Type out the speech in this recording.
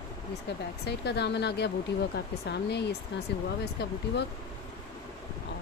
इसका back side का दामन आ गया, बूटी वर्क आपके सामने है, ये इस तरह से हुआ हुआ है इसका बूटी वर्क।